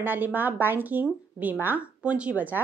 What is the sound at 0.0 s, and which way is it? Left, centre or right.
A woman's voice, right.